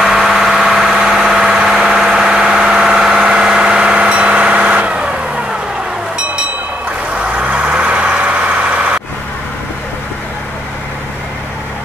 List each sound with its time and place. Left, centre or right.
0.0 s engine: centre
0.9 s vehicle: centre; by 5.0 s right
7.3 s vehicle: right